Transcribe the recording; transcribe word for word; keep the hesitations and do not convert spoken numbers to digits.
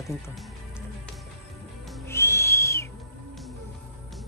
Natin to.